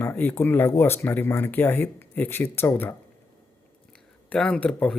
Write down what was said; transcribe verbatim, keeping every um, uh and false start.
एकूण लागू असणारी मानके आहेत एकशे चौदा. त्यानंतर पाहूया.